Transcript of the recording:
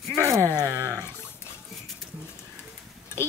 Nah.